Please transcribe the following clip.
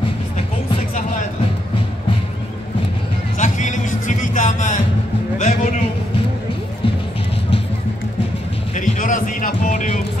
Jste kousek zahlédli. Za chvíli už přivítáme vévodu, který dorazí na pódium.